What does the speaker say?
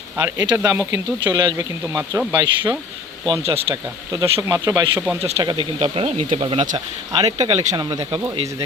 আর এটার দামও কিন্তু চলে আসবে কিন্তু মাত্র 2250 টাকা। তো দর্শক, মাত্র 2250 টাকাতে কিন্তু আপনারা নিতে পারবেন। আচ্ছা, আরেকটা কালেকশন আমরা দেখাবো। এই যে।